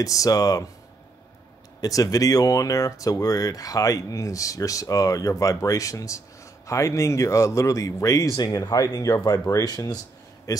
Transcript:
It's a video on there to where it heightens your vibrations, heightening your literally raising and heightening your vibrations is.